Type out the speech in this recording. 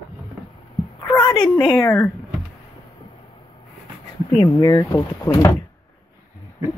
Crud in there. This would be a miracle to clean.